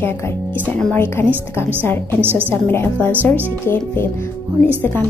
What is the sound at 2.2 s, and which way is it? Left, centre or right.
Speech, right.